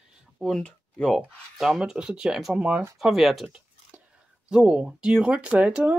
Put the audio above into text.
Und ja, damit ist es hier einfach mal verwertet. So, die Rückseite.